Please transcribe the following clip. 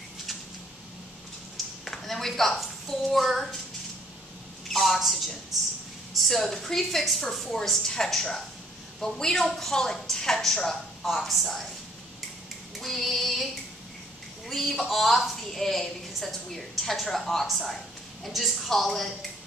And then we've got 4 oxygens. So the prefix for 4 is tetra, but we don't call it tetraoxide. We leave off the A because that's weird, tetraoxide, and just call it